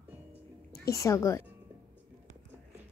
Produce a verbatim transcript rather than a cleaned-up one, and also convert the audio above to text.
It's so good.